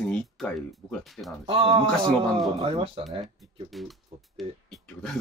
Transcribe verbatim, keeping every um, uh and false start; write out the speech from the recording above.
に一回僕ら来てたんですよ。昔のバンドの時。ありましたね。一曲取って。一曲。